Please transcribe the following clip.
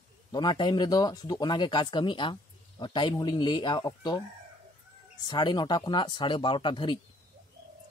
ᱚᱱᱟ ᱴᱟᱭᱤᱢ ᱨᱮᱫᱚ ᱥᱩᱫᱷᱩ ᱚᱱᱟᱜᱮ ᱠᱟᱡᱽ ᱠᱟᱹᱢᱤᱜᱼᱟ᱾ ᱴᱟᱭᱤᱢ ᱦᱚᱸᱞᱤᱧ ᱞᱟᱹᱭᱮᱜᱼᱟ, ᱚᱠᱛᱚ 9:30 ᱠᱷᱚᱱᱟᱜ 12:30 ᱫᱷᱟᱹᱨᱤᱡ᱾